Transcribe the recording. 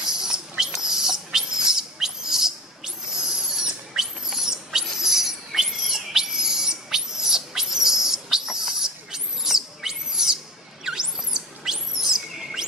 (no speech)